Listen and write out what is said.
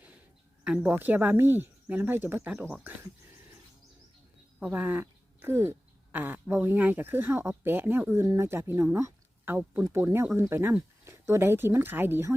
อันบอกแค่ว่ามีแม่ลำไพจะบ่ตัดออก เพราะว่าคือ เว้าง่ายๆก็คือเฮาเอาแปะแนวอื่นเนาะจ้ะพี่น้องเนาะเอาปนๆแนวอื่นไปนำตัวใดที่มันขายดีเฮา